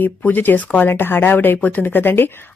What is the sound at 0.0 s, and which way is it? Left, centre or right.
Speech, left.